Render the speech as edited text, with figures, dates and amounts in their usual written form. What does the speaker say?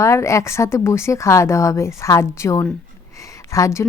আর একসাথে বসে খাওয়া দাওয়া হবে, সাতজন। সাতজন।